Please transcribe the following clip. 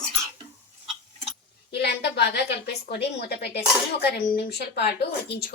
ఇలా అంతా బాగా కలిపేసుకొని మూత పెట్టేసుకొని ఒక 2 నిమిషాల పాటు ఉడికించుకోవాలి.